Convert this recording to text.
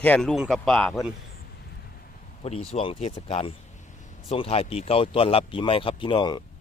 แทนลุงกับป้าเพิ่น พอดีช่วงเทศกาล ส่งท้ายปีเก่าต้อนรับปีใหม่ครับพี่น้อง